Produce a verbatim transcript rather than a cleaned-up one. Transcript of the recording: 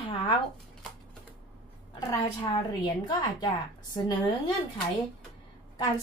ท้า ราชาเหรียญก็อาจจะเสนอเงื่อนไข การ